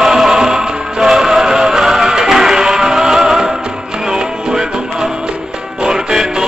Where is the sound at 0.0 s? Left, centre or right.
Centre.